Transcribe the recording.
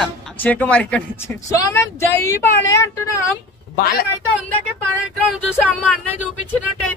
అక్షయ్ కుమార్ ఇక్కడ నుంచి. సో మేము జై బాలే అంటున్నాం. అయితే ఉందాకే పరాక్రమం చూసాం, అమ్మ అన్నయ్య చూపించినట్టయితే.